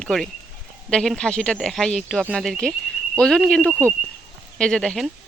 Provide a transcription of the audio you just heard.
করে। দেখেন খাসিটা দেখাই একটু আপনাদেরকে, ওজন কিন্তু খুব। এই যে দেখেন।